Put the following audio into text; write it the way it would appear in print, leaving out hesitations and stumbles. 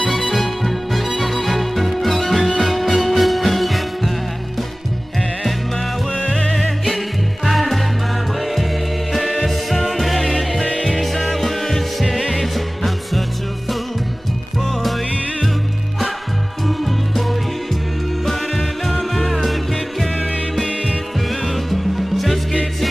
If I had my way, if I had my way, there's so many things I would change. I'm such a fool for you, a fool for you. But I know my heart can carry me through. Just can't see.